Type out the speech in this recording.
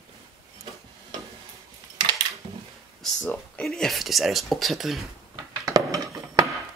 Zo, jullie eventjes ergens opzetten.